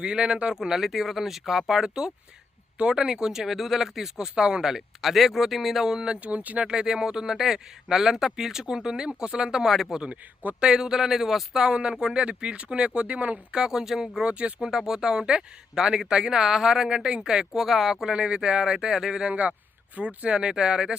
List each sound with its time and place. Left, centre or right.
0.0 s speech: centre
6.1 s speech: right
6.7 s speech: centre
13.5 s speech: centre
14.2 s speech: right
14.6 s speech: centre